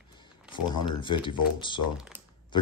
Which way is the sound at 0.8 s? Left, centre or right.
Centre.